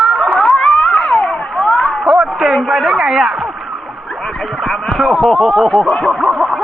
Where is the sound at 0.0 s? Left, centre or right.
Centre.